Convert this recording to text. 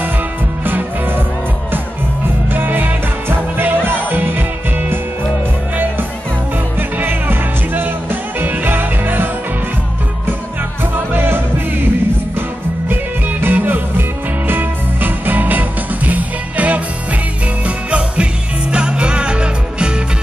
There ain't no tough love. There ain't no rich love, love, love. Now come on, baby, please. No. Never be your peace, stop.